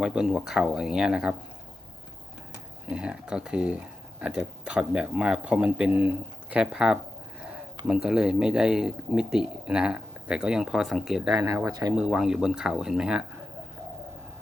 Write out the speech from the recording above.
ไว้บนหัวเข่าอย่างเงี้ยนะครับ นี่ฮะก็คืออาจจะถอดแบบมาพอมันเป็นแค่ภาพ มันก็เลยไม่ได้มิตินะฮะแต่ก็ยังพอสังเกตได้นะฮะว่าใช้มือวางอยู่บนเข่าเห็นไหมฮะ